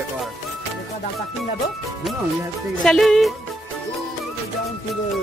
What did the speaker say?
Salut!